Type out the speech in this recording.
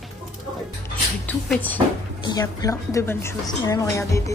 Du tout petit. Il y a plein de bonnes choses. Il y a même, regardez, des